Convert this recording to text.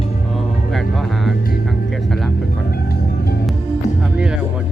แวะเขาหาที่นั่งแกะสลักไปก่อน อันนี้แหละหัว